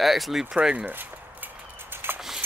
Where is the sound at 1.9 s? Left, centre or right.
Right.